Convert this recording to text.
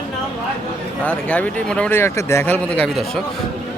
আর গাভিটি মোটামুটি একটা দেখার মতো গাভি দর্শক।